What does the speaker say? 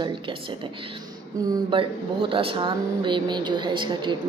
कैसे थे। बट बहुत आसान वे में जो है इसका ट्रीटमेंट।